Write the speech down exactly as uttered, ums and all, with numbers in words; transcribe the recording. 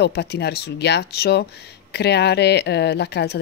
O pattinare sul ghiaccio, creare eh, la calza.